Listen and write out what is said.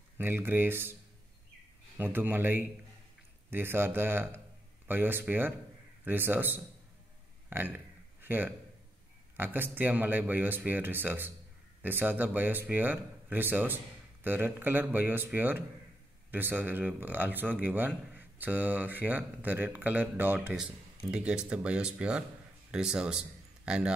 Nilgiris, Mudumalai. These are the biosphere reserves. And here Agastya Malai biosphere reserves. These are the biosphere reserves. The red color biosphere reserve also given. So here the red color dot is indicates the biosphere reserves. And